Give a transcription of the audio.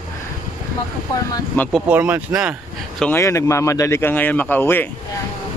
Magpo 4 months. Magpo 4 months na. So ngayon, nagmamadali ka ngayon makauwi. Kaya nga.